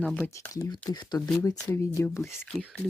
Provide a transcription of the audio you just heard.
На батьків, тих, хто дивиться відео, близьких людей.